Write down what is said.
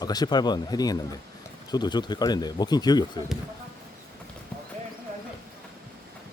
아까 18번 헤딩했는데 저도 헷갈리는데 먹힌 기억이 없어요. 그냥.